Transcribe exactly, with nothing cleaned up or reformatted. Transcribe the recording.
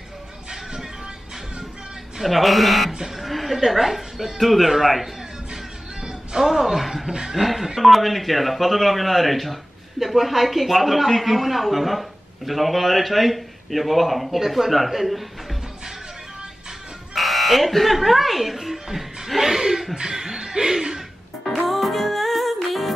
La otra. Is that right? To the right. Oh. Con la pierna izquierda, cuatro con la pierna derecha. Después high kicks. una, Cuatro kicking. Una, una, una. Ajá. Empezamos con la derecha ahí y después bajamos. Ok, Y después dale. El... Es to the right. Won't you love me?